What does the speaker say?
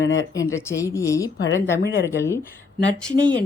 என்ற செய்தியை பழந்தமிழர்கள் நற்றிணை.